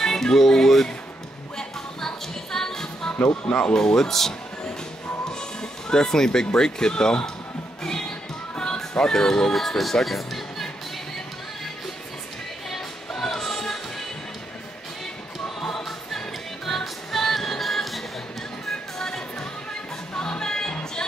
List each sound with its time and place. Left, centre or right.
0.0 s music: centre
3.4 s speech: left
3.7 s speech: centre
8.9 s speech: centre
12.6 s music: centre
15.4 s choir: centre
16.6 s music: centre
18.7 s music: centre